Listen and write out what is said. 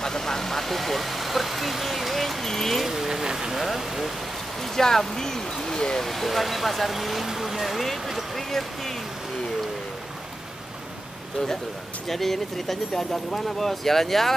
Kata Pak Tukul, pertinya ini di Jambi. Iya, betul. Bukannya pasar Minggunya itu Jepirti. Iya. Betul, betul, Bang. Jadi ini ceritanya jalan-jalan kemana, Bos? Jalan-jalan.